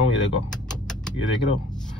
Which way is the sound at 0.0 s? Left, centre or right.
Left.